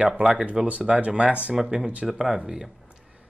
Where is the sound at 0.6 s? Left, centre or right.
Centre.